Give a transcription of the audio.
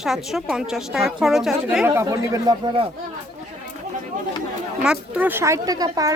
750 টাকা খরচ আসবে। কাপড় নেবেন না আপনারা? মাত্র 60 টাকা পার।